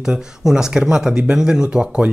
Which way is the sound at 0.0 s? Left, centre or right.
Centre.